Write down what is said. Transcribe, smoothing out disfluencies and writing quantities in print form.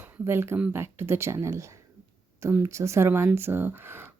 Welcome back to the channel. तुमचं सर्वांचं.